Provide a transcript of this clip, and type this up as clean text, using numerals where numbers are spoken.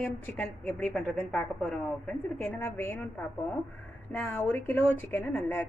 Chicken எப்படி பண்ணுறதுன்னு பார்க்க போகிறோம் ஃப்ரெண்ட்ஸ். இதுக்கு என்னெல்லாம் வேணும்னு பார்ப்போம். நான் 1 கிலோ சிக்கனை நல்லா